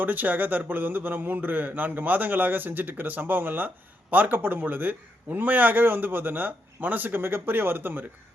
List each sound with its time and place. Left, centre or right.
0.0 s a man's voice: right